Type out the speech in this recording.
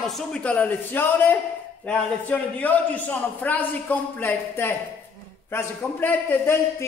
Subito alla lezione. La lezione di oggi sono frasi complete. Frasi complete del